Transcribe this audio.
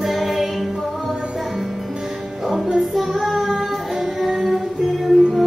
Me importa cómo pasa el tiempo.